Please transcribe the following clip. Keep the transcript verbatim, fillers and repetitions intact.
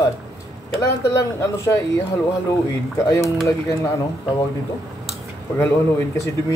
Kailangan talang ano siya, ihalo-haluin. Ay, yung lagi kang na ano, tawag dito. Paghalo-haluin kasi dumi.